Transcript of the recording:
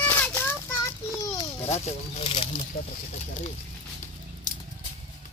Yo, papi. Espérate, vamos a ver si bajamos este otro que está aquí arriba.